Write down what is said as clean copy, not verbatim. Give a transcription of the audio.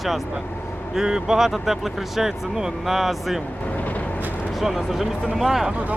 Часто. І багато теплих речей це, ну, на зиму. Що, у нас вже місця немає?